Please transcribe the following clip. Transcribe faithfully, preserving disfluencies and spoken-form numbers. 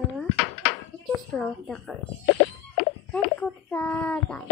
Let's just close the curtain. Let's go to the dining.